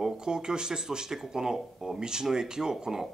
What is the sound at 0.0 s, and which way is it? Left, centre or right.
Speech, centre.